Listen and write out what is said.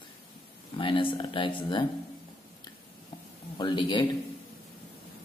Minus attacks the aldehyde.